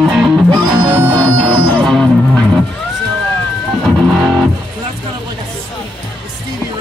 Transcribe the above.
So that's kind of like a Stevie.